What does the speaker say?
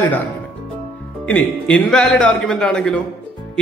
Argument. ഇനി invalid argument ആണെങ്കിലോ?